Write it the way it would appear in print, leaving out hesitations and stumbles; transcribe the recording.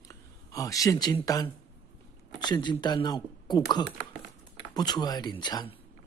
啊，现金单，现金单让顾客不出来领餐。